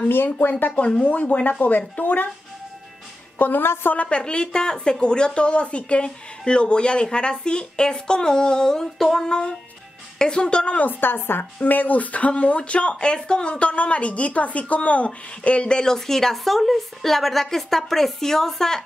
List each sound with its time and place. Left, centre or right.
0.1 s speech: left
0.7 s speech: left
3.3 s a woman's voice: left
3.6 s speech: left
3.9 s a woman's voice: left
4.2 s a woman's voice: centre
9.3 s a woman's voice: centre
10.8 s a woman's voice: left; by 18.8 s centre